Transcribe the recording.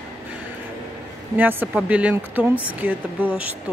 Мясо по-беллингтонски, это было что?